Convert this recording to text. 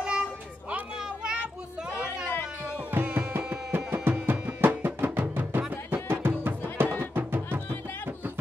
Ọmọ wa Bùsọ́lá.